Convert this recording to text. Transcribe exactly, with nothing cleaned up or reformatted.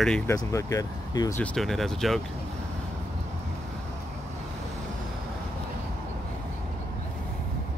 Dirty, doesn't look good. He was just doing it as a joke.